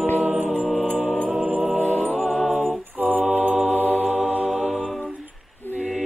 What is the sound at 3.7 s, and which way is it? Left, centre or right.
Music, left.